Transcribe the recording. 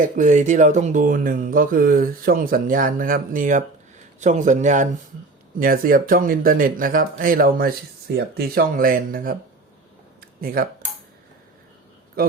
กเลยที่เราต้องดูหนึ่งก็คือช่องสัญญาณนะครับ นี่ครับ ช่องสัญญาณ อย่าเสียบช่องอินเทอร์เน็ตนะครับ ให้เรามาเสียบที่ช่องแลนนะครับ นี่ครับ ก็